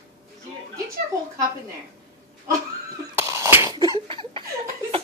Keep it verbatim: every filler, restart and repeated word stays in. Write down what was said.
Get your whole cup in there.